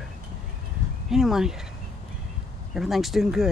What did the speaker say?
Anyway, everything's doing good.